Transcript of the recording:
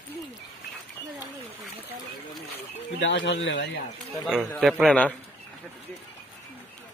တဲပြဲၢ်နီၤ.